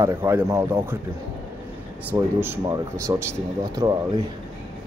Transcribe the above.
Rekao, ajde malo da okrpim svoju dušu, malo rekao da se očistim od otrova, ali.